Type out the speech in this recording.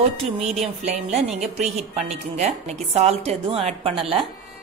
Low to medium ஃப்ளேமில் நீங்கள் preheat பண்ணிக்கோங்க. இன்னைக்கு சால்ட் எதுவும் ஆட் பண்ணலை.